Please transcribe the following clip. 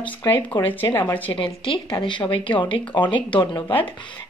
Subscribe করেছেন আমার চ্যানেলটি, তাদের সবাইকে অনেক অনেক ধন্যবাদ।